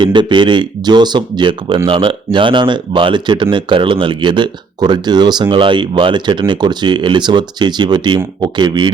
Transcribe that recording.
എന്റെ പേര് Joseph Jacob എന്നാണ്. ഞാനാണ് ബാലച്ചേട്ടന് കരള് നൽകിയത്. കുറച്ച് ദിവസങ്ങളായി ബാലച്ചേട്ടനെ കുറിച്ച് എലിസബത്ത് ചേച്ചിയെ പറ്റിയും ഒക്കെ വീഡിയോ.